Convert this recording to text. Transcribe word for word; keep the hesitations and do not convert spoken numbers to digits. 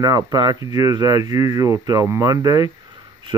Out packages as usual till Monday.